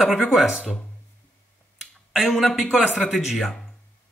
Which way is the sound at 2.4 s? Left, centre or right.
Centre.